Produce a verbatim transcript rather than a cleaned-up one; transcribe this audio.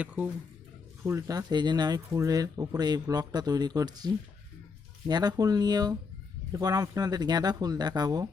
খুব ফুলটা, সেই জন্য আমি ফুলের উপরে এই ব্লগটা তৈরি করছি। গাঁদা ফুল নিয়েও এরপর আপনাদের গাঁদা ফুল দেখাবো।